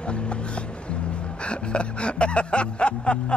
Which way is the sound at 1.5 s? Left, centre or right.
Left.